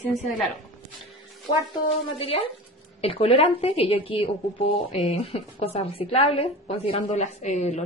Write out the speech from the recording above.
Esencia del aroma. Cuarto material, el colorante, que yo aquí ocupo cosas reciclables, considerando los